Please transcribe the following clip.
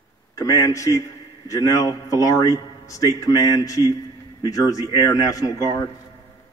Command Chief Janelle Filari, State Command Chief, New Jersey Air National Guard.